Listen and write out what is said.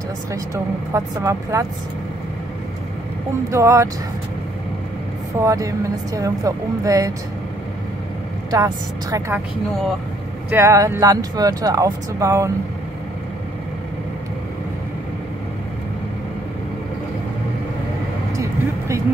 Es Richtung Potsdamer Platz, um dort vor dem Ministerium für Umwelt das Treckerkino der Landwirte aufzubauen. Die übrigen